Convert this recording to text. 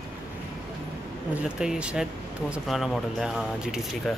मुझे लगता है ये शायद थोड़ा सा पुराना मॉडल है। हाँ, GT3 का।